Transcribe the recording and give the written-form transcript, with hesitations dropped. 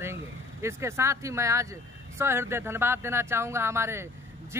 रहेंगे। इसके साथ ही मैं आज सहृदय धन्यवाद देना चाहूँगा हमारे।